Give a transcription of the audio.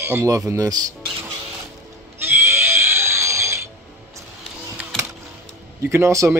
I'm loving this. You can also